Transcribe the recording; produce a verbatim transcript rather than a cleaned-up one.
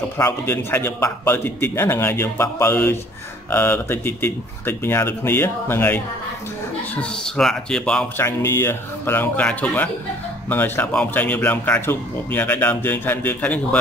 ផ្លោកទៀនខេត្តយើងប៉ះបើតិចតិចណាហ្នឹងហើយយើងប៉ះបើអឺតិចតិចតិចតិចបញ្ញាដូចគ្នាហ្នឹងហើយស្លាកជាព្រះអង្គផ្ចាញ់មាបលាំងផ្កាឈូកណាហ្នឹងហើយស្លាកព្រះអង្គផ្ចាញ់មាបលាំងផ្កាឈូកបញ្ញាកៃដើមទៀនខេត្តទៀនខេត្តនេះ។